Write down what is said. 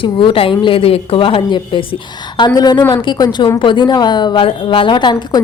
Time లేదు ఎక్కువ అని చెప్పేసి. అందులోనూ మనకి కొంచెం పుదీనా వలవటానికి కొంచెం.